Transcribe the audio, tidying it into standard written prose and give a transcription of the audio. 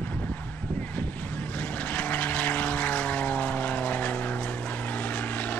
(no speech)